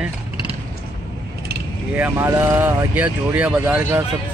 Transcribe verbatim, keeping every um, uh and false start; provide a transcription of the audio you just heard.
ये हमारा आ गया जोड़िया बाज़ार का सबसे।